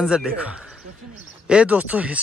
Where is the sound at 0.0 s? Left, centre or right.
Centre.